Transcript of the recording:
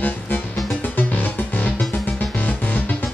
(no speech)